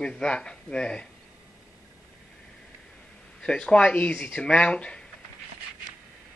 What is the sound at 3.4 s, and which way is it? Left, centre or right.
Speech, centre.